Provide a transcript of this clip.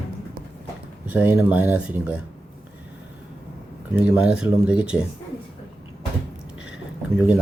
그래서 a는 마이너스 1인 거야. 그럼 여기 마이너스 1 넣으면 되겠지? 그럼 여기.